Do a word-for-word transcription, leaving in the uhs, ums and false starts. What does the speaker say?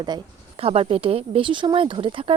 দেয়। খাবার পেটে বেশি সময় ধরে থাকার।